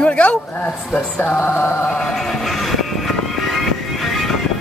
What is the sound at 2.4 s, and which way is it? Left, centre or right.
Music, centre.